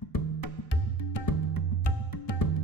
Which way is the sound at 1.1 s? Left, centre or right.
Left.